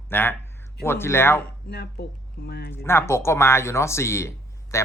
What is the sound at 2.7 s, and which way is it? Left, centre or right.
Speech, centre.